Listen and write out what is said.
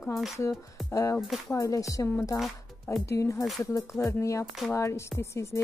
Kansu bu paylaşımda düğün hazırlıklarını yaptılar. İşte sizler.